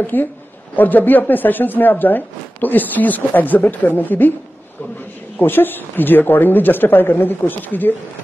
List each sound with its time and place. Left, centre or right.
0.0 s speech: left
5.4 s speech: left